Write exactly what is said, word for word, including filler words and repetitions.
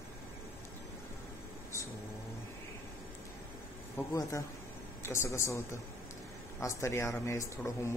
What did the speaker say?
So बघू आता कसं कसं होतं. आज तरी आराम आहे, थोडं होमवर्क.